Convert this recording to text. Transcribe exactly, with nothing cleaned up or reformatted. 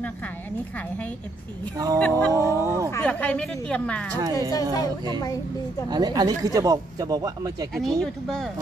มาขาย อันนี้ขายให้ FC อ๋อ เผื่อใครไม่ได้เตรียมมา ใช่ ใช่ใช่ใช่ โอเค ทำไมดีจัง อันนี้อันนี้คือจะบอกจะบอกว่าเอามาแจก อันนี้ ยูทูบเบอร์